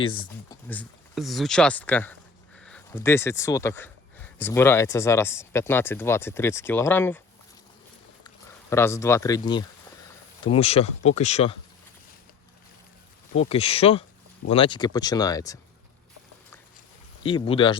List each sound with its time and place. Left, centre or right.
0.0 s speech: centre
0.7 s speech: centre
8.7 s speech: centre
13.5 s speech: centre
17.2 s speech: centre